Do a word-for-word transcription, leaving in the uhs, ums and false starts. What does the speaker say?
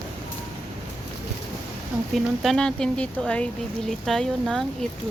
Ang pinunta natin dito ay bibili tayo ng itlog.